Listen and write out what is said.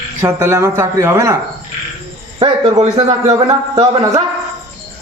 Sir, তাহলে আমার চাকরি হবে না? এই, তোর বলিস না চাকরি হবে না, তো হবে না, যা।